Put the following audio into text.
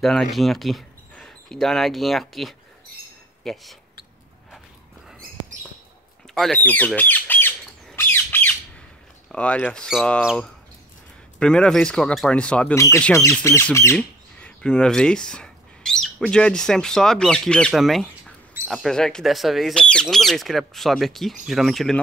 Danadinho aqui. Que danadinho aqui. Desce. Olha aqui o puleiro. Olha só. Primeira vez que o Agaporni sobe, eu nunca tinha visto ele subir. Primeira vez. O Judge sempre sobe, o Akira também. Apesar que dessa vez é a segunda vez que ele sobe aqui. Geralmente ele não.